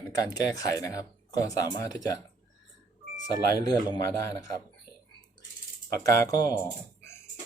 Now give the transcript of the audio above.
การแก้ไขนะครับ ก็สามารถที่จะ สไลด์เลื่อนลงมาได้นะครับ ปากกาก็